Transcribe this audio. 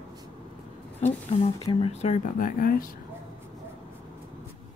Oh, I'm off camera. Sorry about that, guys.